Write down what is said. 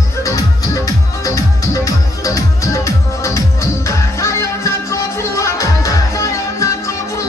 (no speech)